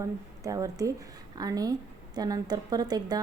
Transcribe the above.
त्यावरती आणि त्यानंतर परत एकदा.